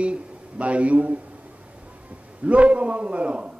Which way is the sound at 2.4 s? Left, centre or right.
Right.